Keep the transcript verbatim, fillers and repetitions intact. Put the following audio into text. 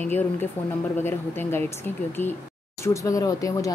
और उनके phone number वगैरह होते हैं गाइड्स के, क्योंकि इंस्टीट्यूट्स वगैरह होते हैं वो।